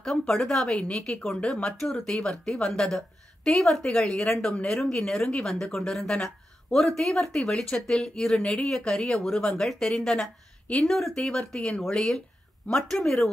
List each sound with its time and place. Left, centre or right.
0.0 s a woman's voice: centre